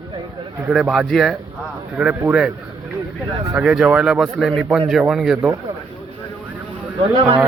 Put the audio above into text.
इकडे भाजी आहे, तिकडे पुरे आहेत. सगळे जेवायला बसले, मी पण जेवण घेतो.